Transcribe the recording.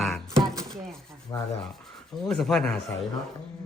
ด้านแก้ค่ะ ว่าแล้วโอ้ยสภาพหน้าใสเนาะ